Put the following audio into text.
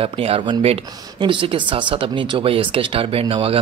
अपनी urban band and उसी के साथ साथ अपनी जो भाई SK star band Nawagaon.